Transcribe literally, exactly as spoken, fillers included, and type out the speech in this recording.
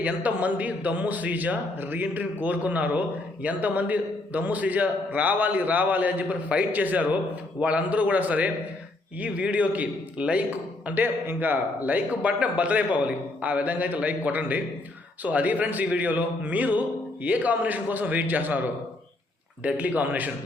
ఎంతమంది దమ్ము శ్రీజ రీఎంట్రీని కోరుకున్నారో, ఎంతమంది దమ్ము శ్రీజ రావాలి రావాలి అని చెప్పి ఫైట్ చేశారో వాళ్ళందరూ కూడా సరే ఈ వీడియోకి లైక్ అంటే ఇంకా లైక్ బటన్ బద్దలైపోవాలి, ఆ విధంగా అయితే లైక్ కొట్టండి. సో అది ఫ్రెండ్స్, ఈ వీడియోలో మీరు ఏ కాంబినేషన్ కోసం వెయిట్ చేస్తున్నారు, డెడ్లీ కాంబినేషన్.